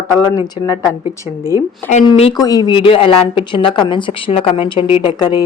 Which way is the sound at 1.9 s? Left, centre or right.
Left.